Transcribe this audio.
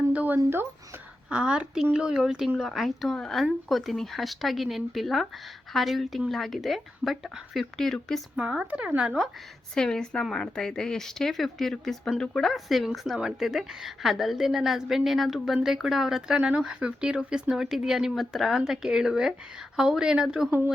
ಒಂದು 6 ತಿಂಗಳು 7 ತಿಂಗಳು ಆಯಿತು ಅಂದ್ಕೋತೀನಿ, ಅಷ್ಟಾಗಿ ನೆನಪಿಲ್ಲ. 6-7 ತಿಂಗಳಾಗಿದೆ. ಬಟ್ 50 ರುಪೀಸ್ ಮಾತ್ರ ನಾನು ಸೇವಿಂಗ್ಸ್ನ ಮಾಡ್ತಾಯಿದ್ದೆ. ಎಷ್ಟೇ 50 ರುಪೀಸ್ ಬಂದರೂ ಕೂಡ ಸೇವಿಂಗ್ಸ್ನ ಮಾಡ್ತಾಯಿದ್ದೆ. ಅದಲ್ಲದೆ ನನ್ನ ಹಸ್ಬೆಂಡ್ ಏನಾದರೂ ಬಂದರೆ ಕೂಡ ಅವ್ರ ಹತ್ರ ನಾನು 50 ರುಪೀಸ್ ನೋಟಿದೆಯಾ ನಿಮ್ಮ ಹತ್ರ ಅಂತ ಕೇಳುವೆ. ಅವರೇನಾದರೂ ಹ್ಞೂ.